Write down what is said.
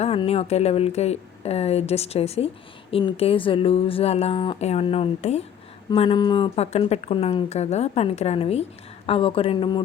అన్నీ ఒకే లెవెల్కి అడ్జస్ట్ చేసి, in case loose అలా ఏమన్నా ఉంటే మనం పక్కన పెట్టుకున్నాం కదా పనికిరానివి, అవి ఒక 2-3.